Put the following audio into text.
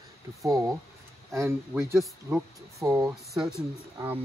before, and we just looked for certain